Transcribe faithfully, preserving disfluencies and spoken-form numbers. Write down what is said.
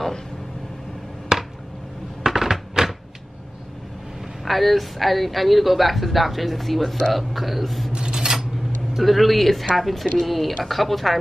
I just, I, I need to go back to the doctors and see what's up, because literally it's happened to me a couple times.